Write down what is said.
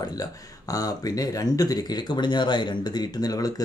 പാടില്ല. പിന്നെ 2 തിരി കിഴക്ക് പടിഞ്ഞാറായി 2 തിരിയിട്ട് നിലവിളക്ക്.